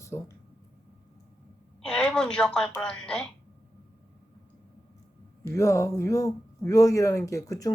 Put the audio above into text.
야, 일본 유학 갈 거라는데? 유학이라는 게 그쪽.